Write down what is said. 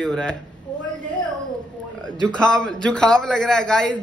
हो रहा है, जुकाम जुकाम लग रहा है गाइस।